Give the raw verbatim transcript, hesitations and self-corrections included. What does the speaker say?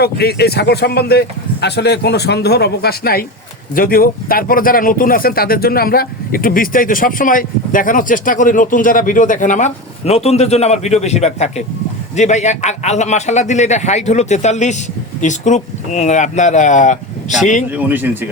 এই এই ছাগল সম্বন্ধে আসলে কোনো সন্দেহের অবকাশ নাই, যদিও তারপরে যারা নতুন আছেন তাদের জন্য আমরা একটু বিস্তারিত সবসময় দেখানোর চেষ্টা করি। নতুন যারা ভিডিও দেখেন, আমার নতুনদের জন্য আমার ভিডিও বেশিরভাগ থাকে। জি ভাই, আ- আ- আল্লাহ মাশাল্লাহ দিলে এটা হাইট হলো তেতাল্লিশ, স্ক্রুপ আপনার আহ, শিং উনিশ ইঞ্চি।